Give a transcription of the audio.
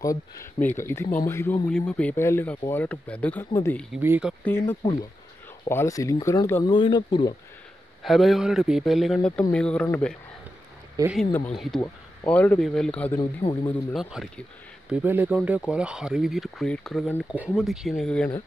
මොකද්ද මේක. ඉතින් මම හිතුවා මුලින්ම PayPal එකක් ඔයාලට වැදගත්ම දේ eBay එකක් තියෙන්නත් පුළුවන්. ඔයාලා සෙලින් කරන්න දන්නව වෙන්නත් පුළුවන්. හැබැයි ඔයාලට PayPal එකක් නැත්තම් මේක කරන්න බෑ. ඒ හින්දා මං හිතුවා ඔයාලට PayPal එක හදන විදිහ මුලින්ම දුන්නා නම් හරි කියලා. PayPal account එකක් ඔයාලා හරි විදිහට ක්‍රියේට් කරගන්නේ කොහොමද කියන එක ගැන.